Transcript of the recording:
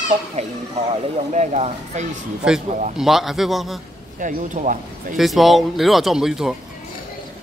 平台你用咩㗎？Facebook 係嘛？唔係，係 Facebook 啊。即係 YouTube 啊？ Facebook 你都話裝唔到 YouTube。